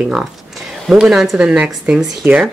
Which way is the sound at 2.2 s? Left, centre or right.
Right.